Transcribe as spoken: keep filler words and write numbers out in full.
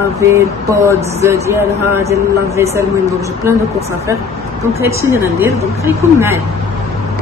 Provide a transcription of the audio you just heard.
Laver ال pods ديالها ديال la vaisselle. المهم donc j'ai plein de courses à faire، donc هادشي اللي غندير، donc خليكم معايا.